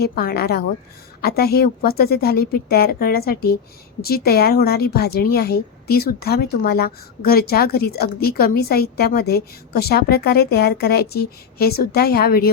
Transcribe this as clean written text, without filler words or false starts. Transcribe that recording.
हे पाहणार आहोत. आता हे उपवासाचे थालीपीठ तयार करण्यासाठी जी तयार होणारी भाजणी आहे तीसुद्धा मी तुम्हाला घरच्या घरीच अगदी कमी साहित्यामध्ये कशाप्रकारे तयार करायची हे सुद्धा ह्या व्हिडिओ.